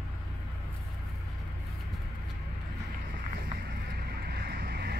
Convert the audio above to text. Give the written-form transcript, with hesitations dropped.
(no speech)